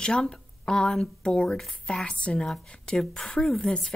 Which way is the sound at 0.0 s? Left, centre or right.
Centre.